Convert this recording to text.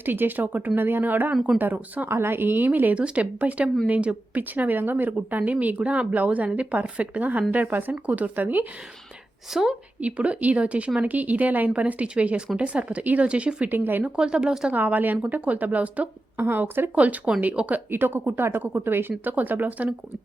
Stitch చేస్తే ఒకటి ఉన్నది అని కూడా అనుకుంటారు. సో అలా ఏమీ లేదు. Step by step నేను చెప్పించిన విధంగా మీరు కుట్టండి, మీకు కూడా ఆ బ్లౌజ్ అనేది పర్ఫెక్ట్గా 100% కుదురుతుంది. సో ఇప్పుడు ఇది వచ్చేసి మనకి ఇదే లైన్ పైన స్టిచ్ వేసేసుకుంటే సరిపోతుంది. ఇది వచ్చేసి ఫిట్టింగ్ లైన్. కొలత బ్లౌజ్తో కావాలి అనుకుంటే కొలత బ్లౌజ్తో ఒకసారి కొలుచుకోండి. ఇటొక కుట్టు అటొక కుట్టు వేసిన తర్వాత కొలత బ్లౌజ్తో.